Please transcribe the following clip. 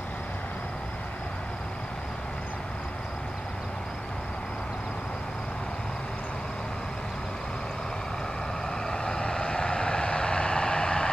(no speech)